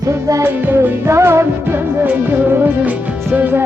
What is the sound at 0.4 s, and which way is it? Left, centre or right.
Music, right.